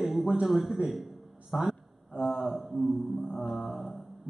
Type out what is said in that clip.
ఇంకొంచెం వెతికితే స్థానిక.